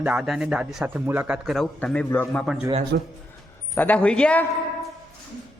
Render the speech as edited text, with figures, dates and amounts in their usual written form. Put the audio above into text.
દાદા અને દાદી સાથે મુલાકાત કરાવું, તમે બ્લોગમાં પણ જોયા હશો. દાદા હોઈ ગયા?